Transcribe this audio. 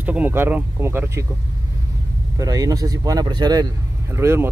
Esto como carro chico. Pero ahí no sé si puedan apreciar el ruido del motor.